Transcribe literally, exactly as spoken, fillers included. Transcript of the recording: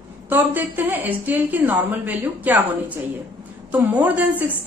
तो अब देखते हैं H D L की नॉर्मल वैल्यू क्या होनी चाहिए। तो मोर देन।